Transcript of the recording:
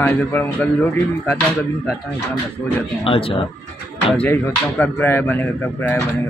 इधर पर कभी रोटी भी खाता हूँ, कभी नहीं खाता हूँ, इतना मैं सो जाता हूँ। अच्छा। बस यही सोचता हूँ कब किराया बनेगा, कब किराया बनेगा।